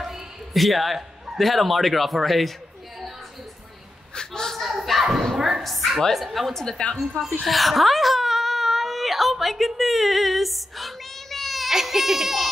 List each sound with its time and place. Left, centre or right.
0.0 s a sound: centre
1.4 s speech: centre
4.1 s a sound: centre
4.6 s a sound: centre
6.1 s speech: centre
6.5 s a woman's voice: centre
7.4 s whimper: centre
9.7 s child singing: centre
11.7 s baby cry: centre